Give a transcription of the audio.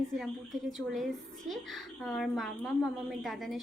শ্রীরামপুর থেকে চলে এসেছি। আর মামামের দাদানের।